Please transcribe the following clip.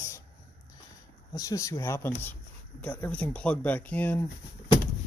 Let's just see what happens. Got everything plugged back in.